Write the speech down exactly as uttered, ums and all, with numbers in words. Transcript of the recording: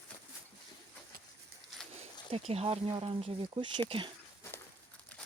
Такі гарні оранжеві кущики.